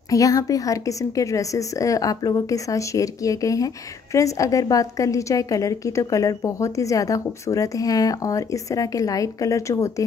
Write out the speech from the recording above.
यहाँ पे हर किस्म के ड्रेसेस आप लोगों के साथ शेयर किए गए हैं। फ्रेंड्स, अगर बात कर ली जाए कलर की तो कलर बहुत ही ज़्यादा खूबसूरत हैं और इस तरह के लाइट कलर जो होते।